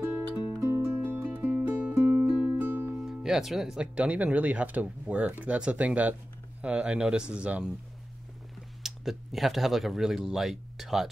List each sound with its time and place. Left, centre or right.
0.6 s music: right
3.1 s speech: centre
8.8 s speech: centre